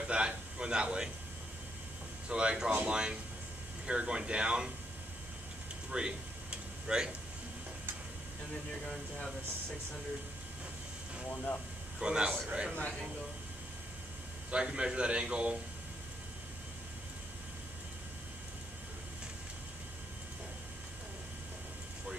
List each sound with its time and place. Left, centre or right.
0.0 s a man's voice: right
2.2 s a man's voice: centre
5.9 s a sound: centre
8.8 s speech: centre
11.2 s speech: left
12.0 s a man's voice: centre
14.5 s a man's voice: centre